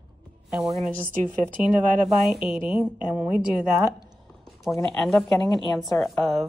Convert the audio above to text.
And we're going to just do 15 divided by 80. And when we do that, we're going to end up getting an answer of